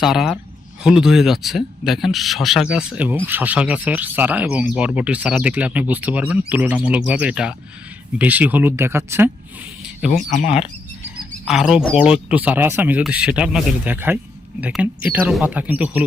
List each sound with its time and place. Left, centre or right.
0.0 s speech: centre
10.2 s speech: left
11.4 s speech: centre